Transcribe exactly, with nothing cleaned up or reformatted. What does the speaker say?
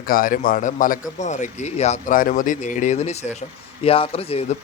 കാര്യമാണ്. മലക്കപ്പാറയ്ക്ക് യാത്രാനുമതി നേടിയതിന് ശേഷം യാത്ര ചെയ്ത്.